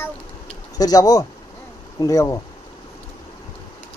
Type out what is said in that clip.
ফের যাবো? কোনটা যাবো?